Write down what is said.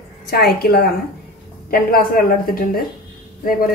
ചായക്കുള്ളതാണ്. 2 glass വെള്ളം എടുത്തിട്ടുണ്ട്. അതേപോലെ.